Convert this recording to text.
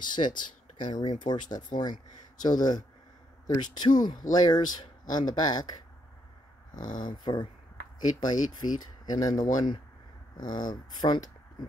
Sits to kind of reinforce that flooring. So there's two layers on the back for 8 by 8 feet, and then the one front.